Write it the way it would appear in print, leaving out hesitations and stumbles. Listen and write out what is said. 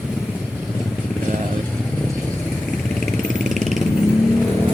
Ayan.